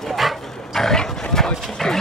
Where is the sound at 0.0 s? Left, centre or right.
Centre.